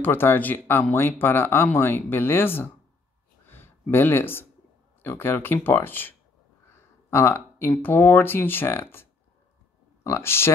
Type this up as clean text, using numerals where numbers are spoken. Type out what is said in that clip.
Importar de a mãe para a mãe, beleza? Beleza. Eu quero que importe. Olha lá, importing chat. Olha lá, chat.